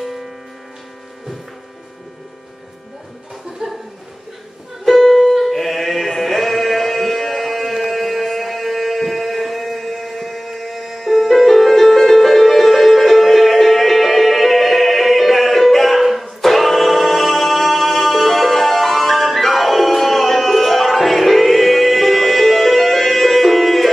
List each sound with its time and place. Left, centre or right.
3.6 s chuckle: centre
4.9 s music: centre